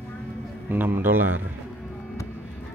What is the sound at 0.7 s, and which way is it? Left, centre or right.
Speech, right.